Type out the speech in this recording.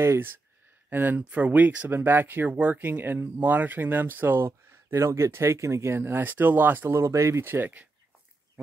And then for weeks I've been back here working and monitoring them so they don't get taken again. And I still lost a little baby chick.